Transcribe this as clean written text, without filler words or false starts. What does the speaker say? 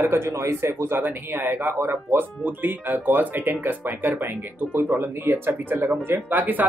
का जो नॉइस है वो ज्यादा नहीं आएगा और आप बहुत smoothly calls attend कर पाएंगे, तो कोई प्रॉब्लम नहीं। ये अच्छा फीचर लगा मुझे। बाकी साथ